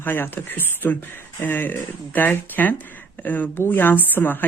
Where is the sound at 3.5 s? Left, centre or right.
Left.